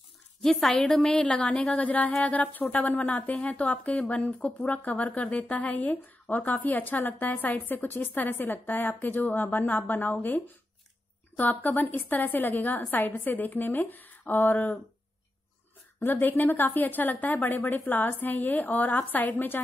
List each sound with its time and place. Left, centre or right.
0.4 s a woman's voice: centre
1.1 s a woman's voice: centre
16.0 s a woman's voice: left